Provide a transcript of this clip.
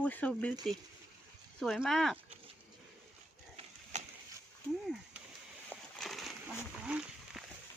So beauty สวยมาก